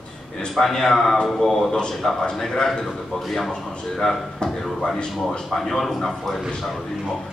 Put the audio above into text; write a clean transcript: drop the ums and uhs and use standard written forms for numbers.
En España hubo dos etapas negras de lo que podríamos considerar el urbanismo español. Una fue el desarrollismo